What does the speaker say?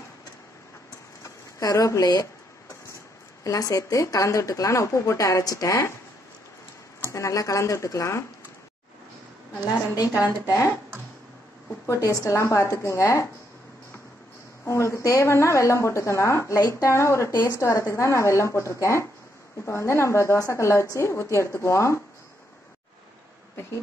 கருவேப்பிலையை எல்லாம் சேர்த்து கலந்து விட்டுக்கலாம். நான் உப்பு போட்டு அரைச்சிட்டேன். இதை நல்லா கலந்து விட்டுக்கலாம். நல்லா ரெண்டையும் கலந்துட்டேன். உப்பு டேஸ்டெல்லாம் பார்த்துக்குங்க. உங்களுக்கு தேவைன்னா வெல்லம் போட்டுக்கலாம். லைட்டான ஒரு டேஸ்ட் வரத்துக்கு தான் நான் வெல்லம் போட்டிருக்கேன். இப்போ வந்து நம்ம தோசைக்கல்லை வச்சு ஊற்றி எடுத்துக்குவோம். இப்போ ஹீட்.